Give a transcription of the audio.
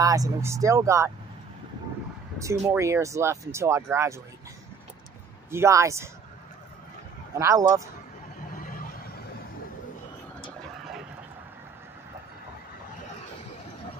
Guys, and we've still got 2 more years left until I graduate. You guys, and I love.